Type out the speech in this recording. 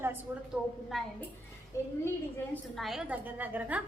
Colours కూడా తోపు ఉన్నాయండి. ఎన్ని డిజైన్స్ ఉన్నాయో దగ్గర దగ్గరగా.